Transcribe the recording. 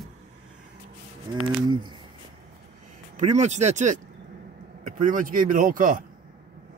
And pretty much that's it. I pretty much gave you the whole car.